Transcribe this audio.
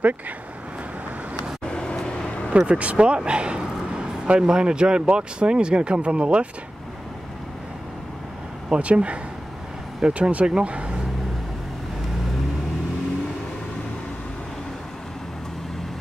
Perfect spot. Hiding behind a giant box thing. He's gonna come from the left. Watch him. No turn signal.